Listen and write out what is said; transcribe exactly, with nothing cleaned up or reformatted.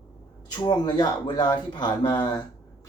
ช่วงระยะเวลาที่ผ่านมา